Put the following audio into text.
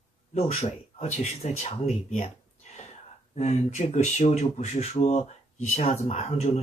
漏水，而且是在墙里面。这个修就不是说一下子马上就能。